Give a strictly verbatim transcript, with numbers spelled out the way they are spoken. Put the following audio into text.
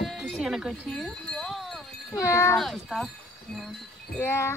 Was Santa good to you? Yeah. Lots of stuff? Yeah. Yeah.